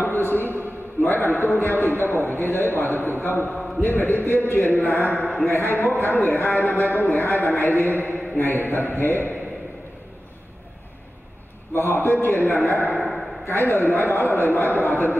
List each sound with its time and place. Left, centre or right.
0.0 s a sound: left
2.1 s a man's voice: left
3.5 s a man's voice: centre
3.8 s a man's voice: left
11.7 s a man's voice: left